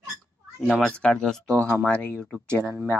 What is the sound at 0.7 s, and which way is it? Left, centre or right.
Speech, centre.